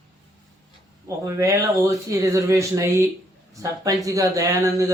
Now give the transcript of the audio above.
ఒకవేళ OC reservation అయ్యి సర్పంచ్గా దయానంద్.